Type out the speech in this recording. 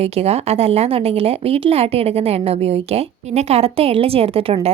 ഉപയോഗിക്കുക. അതല്ലാന്നുണ്ടെങ്കിൽ വീട്ടിലാട്ടിയെടുക്കുന്ന എണ്ണ ഉപയോഗിക്കുക. പിന്നെ കറുത്ത എള്ള് ചേർത്തിട്ടുണ്ട്.